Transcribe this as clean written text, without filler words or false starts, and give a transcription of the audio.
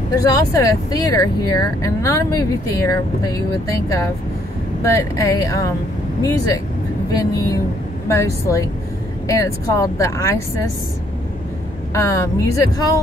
There's also a theater here, and not a movie theater that you would think of, but a music venue mostly, and it's called the ISIS Music Hall.